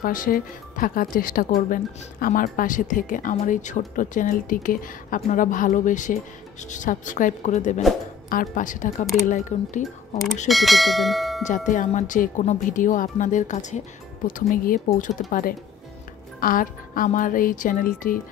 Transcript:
পাশে থাকার চেষ্টা করবেন। আমার পাশে থেকে আমার এই ছোট্ট চ্যানেলটিকে আপনারা ভালোবেসে সাবস্ক্রাইব করে দেবেন আর পাশে থাকা বেল আইকনটি অবশ্যই টিপে দেবেন, যাতে আমার যে কোনো ভিডিও আপনাদের কাছে প্রথমে গিয়ে পৌঁছতে পারে। আর আমার এই চ্যানেলটি।